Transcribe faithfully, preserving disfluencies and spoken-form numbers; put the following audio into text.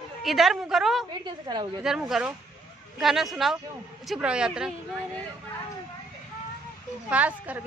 इधर मुंह करो, पेट कैसे खराब हो गया? इधर मुंह करो, गाना सुनाओ। चुप रहो यात्रा पास कर।